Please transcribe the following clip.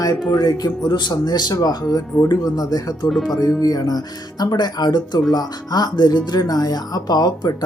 ആയപ്പോഴേക്കും ഒരു സന്ദേശവാഹകൻ ഓടി വന്ന് അദ്ദേഹത്തോട് പറയുകയാണ്, നമ്മുടെ അടുത്തുള്ള ആ ദരിദ്രനായ ആ പാവപ്പെട്ട